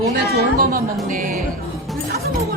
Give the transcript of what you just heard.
몸에 좋은 것만 먹네.